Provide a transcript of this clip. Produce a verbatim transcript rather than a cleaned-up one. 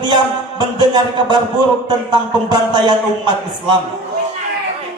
Diam mendengar kabar buruk tentang pembantaian umat Islam.